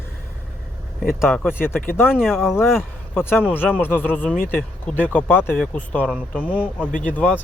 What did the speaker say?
І так, ось є такі дані, але по цьому вже можна зрозуміти, куди копати, в яку сторону. Тому OBD2.